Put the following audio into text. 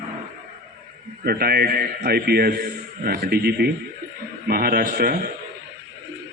Retired IPS DGP, Maharashtra.